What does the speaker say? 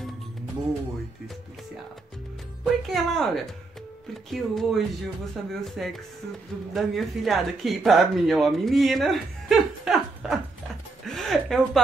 Muito especial. Por que, Laura? Porque hoje eu vou saber o sexo da minha filhada, que pra mim é uma menina. É o